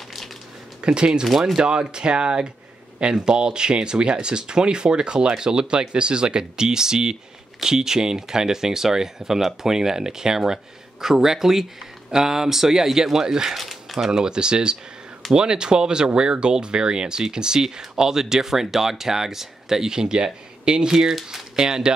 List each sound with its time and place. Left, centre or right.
0.7 s speech: right
13.6 s a sound: centre
14.1 s speech: right
20.9 s speech: centre
21.5 s speech: right